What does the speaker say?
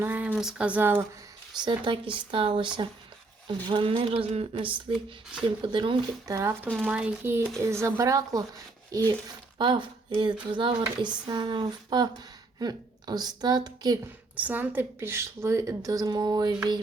Йому сказала. Все так і сталося. Вони рознесли всім подарунки, та раптом магії забракло, і впав різдвозавр із санами впав. Остатки Санти пішли до зимової відьми.